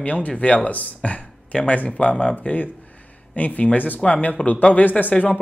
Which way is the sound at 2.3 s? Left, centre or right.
Left.